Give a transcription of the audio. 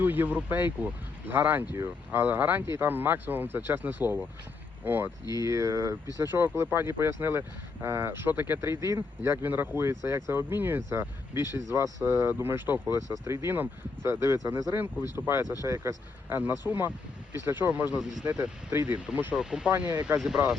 Європейку з гарантією. Але гарантії там максимум — це чесне слово. От. І після чого, коли пані пояснили, що таке trade-in, як він рахується, як це обмінюється, більшість з вас, думаю, штовхувалися з trade-in ом. Це дивиться не з ринку, відступається ще якась енна сума, після чого можна здійснити trade-in. Тому що компанія, яка зібрала